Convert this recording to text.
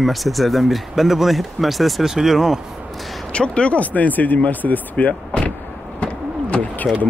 Mercedeslerden biri. Ben de bunu hep Mercedeslere söylüyorum ama çok da yok aslında en sevdiğim Mercedes tipi ya. Dur kağıdımı.